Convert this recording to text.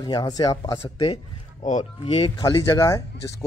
यहाँ से आप आ सकते हैं। और ये खाली जगह है जिसको।